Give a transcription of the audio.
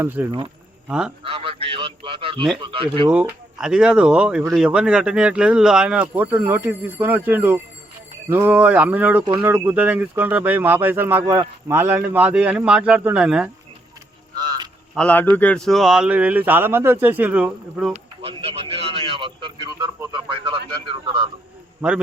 శ్రీను, ఆ? ఇప్పుడు అది కాదు, ఇప్పుడు ఎవరిని కట్టనీయట్లేదు. ఆయన కోర్టు నోటీస్ తీసుకొని వచ్చిండు. నువ్వు అమ్మినోడు కొన్నోడు గుద్ద తెంగించుకొని రా భయ్, మా పైసలు మాకు, మాలాంటి మాది అని మాట్లాడుతుండ ఆయన. వాళ్ళ అడ్వకేట్స్ వాళ్ళు వీళ్ళు చాలా మంది వచ్చేసిండ్రు ఇప్పుడు. 100 మంది నాన్నయ్య వస్తారు, తిరుగుతారు, పోతారు, పైసలు వస్తాయని తిరుగుతారు వాళ్ళు. మరి.